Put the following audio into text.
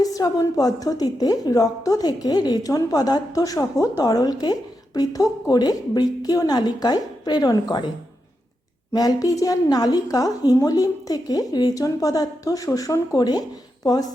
স্রবণ পদ্ধতিতে রক্ত থেকে রেচন পদার্থ সহ তরলকে পৃথক করে বৃক্কীয় নালিকায় প্রেরণ করে। ম্যালপিজিয়ান নালিকা হিমোলিম্ফ থেকে রেচন পদার্থ শোষণ করে।